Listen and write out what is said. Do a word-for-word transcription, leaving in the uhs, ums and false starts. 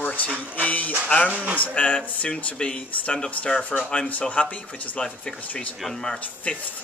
R T E and uh, soon to be stand-up star for I'm So Happy, which is live at Vicar Street Yeah. on March fifth.